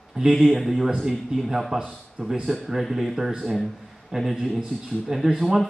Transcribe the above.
Lily and the USAID team help us to visit regulators and Energy Institute. And there's one